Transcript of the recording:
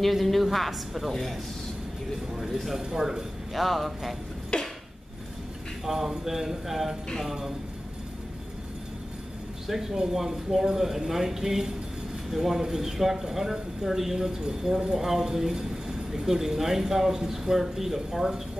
Near the new hospital. Yes, or it is. That's part of it. Oh, okay. Then at 601 Florida and 19th, they want to construct 130 units of affordable housing, including 9,000 square feet of arts,